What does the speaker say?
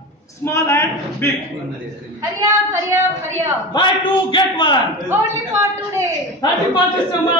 Small and big. Hurry up, hurry up, hurry up. Buy two, get one. Only for today. 31st December.